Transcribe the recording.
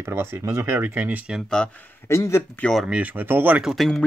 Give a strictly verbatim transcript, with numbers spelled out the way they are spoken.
Para vocês. Mas o Harry Kane este ano está ainda pior mesmo. Então agora que ele tem um.